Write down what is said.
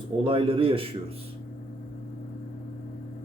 Olayları yaşıyoruz.